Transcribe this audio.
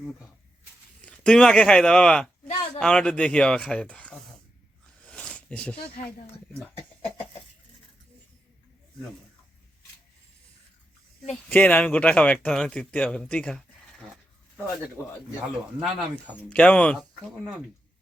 তুমি খাও। তুমি মাকে খাই দাও বাবা। দাও দাও। আমরা একটু দেখি বাবা খাই দাও। এসো। তুমি খাই দাও। না। খেয়ে না, আমি গোটা খাবো একটা, না তৃপ্তি হবে না। তুই খা। ভালো না, না আমি খাবো না। কেমন? ভাত খাবো না আমি।